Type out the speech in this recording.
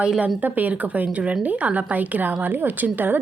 Oil అంతా పేరుకుపోయింది చూడండి, అలా పైకి రావాలి. వచ్చిన తర్వాత.